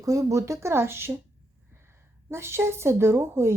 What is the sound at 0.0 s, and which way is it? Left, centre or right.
Speech, right.